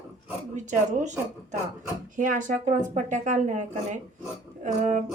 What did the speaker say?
विचारू शकता. हे अशा क्रॉसपट्ट्या काढल्या का नाही.